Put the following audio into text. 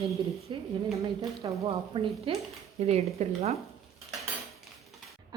வெந்துருச்சு. இனி நம்ம இதை ஸ்டவ்வை ஆஃப் பண்ணிவிட்டு இதை எடுத்துடலாம்.